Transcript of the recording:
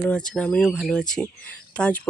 ভালো আছেন, আমিও ভালো আছি। তো আজ।